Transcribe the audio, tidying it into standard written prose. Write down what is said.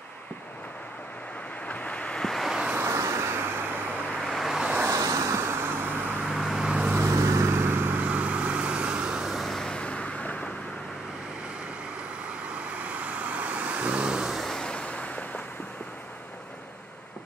(no speech)